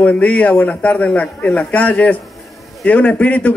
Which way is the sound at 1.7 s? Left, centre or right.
Left.